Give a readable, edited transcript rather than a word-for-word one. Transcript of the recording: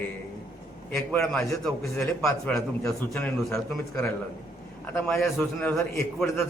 एक वेळ माझी चौकशी झाली, 5 वेळा तुमच्या सूचनेनुसार तुम्हीच करायला लागले. आता माझ्या सूचनेनुसार एक वेळ जर